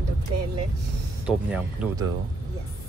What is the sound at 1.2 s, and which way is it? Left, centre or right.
Speech, centre.